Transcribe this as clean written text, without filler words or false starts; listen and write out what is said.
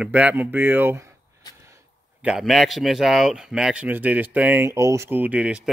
The Batmobile. Got Maximus out. Maximus did his thing. Old School did his thing.